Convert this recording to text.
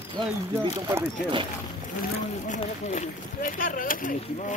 Invito un par de chelas.